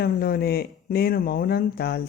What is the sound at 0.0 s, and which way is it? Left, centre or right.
Speech, left.